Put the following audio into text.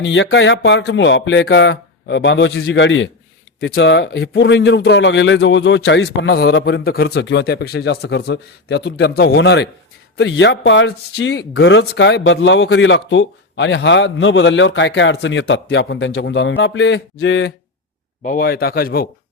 आणि एका ह्या पार्टमुळं आपल्या एका बांधवाची जी गाडी आहे त्याचा हे पूर्ण इंजिन उतरावं लागलेलं आहे. जवळजवळ 40-50 हजारापर्यंत खर्च किंवा त्यापेक्षा जास्त खर्च त्यातून त्यांचा होणार आहे. तर या पार्ट्सची गरज काय, बदलावं कधी लागतो आणि हा न बदलल्यावर काय काय अडचणी येतात ते आपण त्यांच्याकडून जाणून. आपले जे भाऊ आहेत आकाश भाऊ.